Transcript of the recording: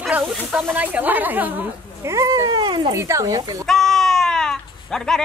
उसको कम नहीं है। सरकार।